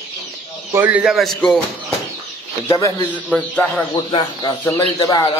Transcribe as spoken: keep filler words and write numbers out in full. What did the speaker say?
كل ده مسكوف. الذبيح بتحرك وتنحك، عشان الذبيحة على.